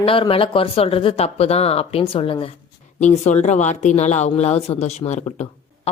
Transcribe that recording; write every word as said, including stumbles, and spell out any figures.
கணவர் மேலே குறை சொல்கிறது தப்பு தான் அப்படின்னு சொல்லுங்கள். நீங்கள் சொல்கிற வார்த்தையினால அவங்களாவது சந்தோஷமாக இருக்கட்டும்.